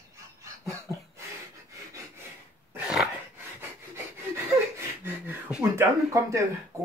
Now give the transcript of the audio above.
Und dann kommt der